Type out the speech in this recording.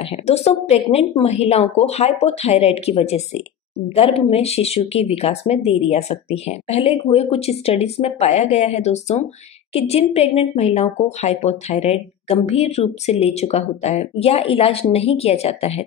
है। दोस्तों, प्रेग्नेंट महिलाओं को हाइपोथायराइड की वजह से गर्भ में शिशु के विकास में देरी आ सकती है। पहले हुए कुछ स्टडीज में पाया गया है दोस्तों कि जिन प्रेग्नेंट महिलाओं को हाइपोथायराइड गंभीर रूप से ले चुका होता है या इलाज नहीं किया जाता है।